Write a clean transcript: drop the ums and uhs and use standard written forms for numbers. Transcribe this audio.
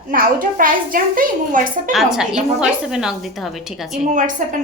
না, ওটা প্রাইস জানতে ইমো হোয়াটসঅ্যাপে। আচ্ছা, ইমো হোয়াটসঅ্যাপে নক দিতে হবে, ঠিক আছে। ইমো হোয়াটসঅ্যাপে।